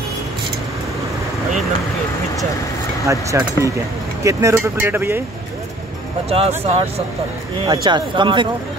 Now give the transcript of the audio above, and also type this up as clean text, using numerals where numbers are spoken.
ये नमकीन मिक्सचर। अच्छा ठीक है। कितने रुपए प्लेट है भैया ये? 50, 60, 70। अच्छा, कम से।